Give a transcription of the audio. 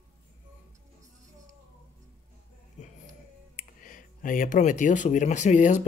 Había prometido subir más videos.